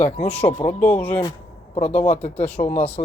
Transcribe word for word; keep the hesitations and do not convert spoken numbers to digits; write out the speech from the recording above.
Так, ну що, продовжуємо продавати те, що у нас.